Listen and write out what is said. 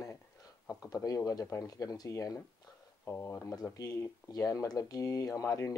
है। आपको पता ही होगा जापान की करेंसी येन है। और मतलब कि येन मतलब कि हमारे इंडिया।